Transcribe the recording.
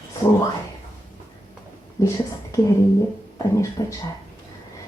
Слухай, більше все-таки гріє, аніж пече.